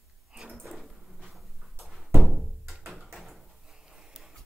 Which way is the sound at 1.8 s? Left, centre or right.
Centre.